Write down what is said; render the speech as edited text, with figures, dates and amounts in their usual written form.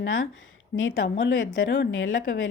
నీ తమ్ముళ్ళు ఇద్దరూ నీళ్ళకు.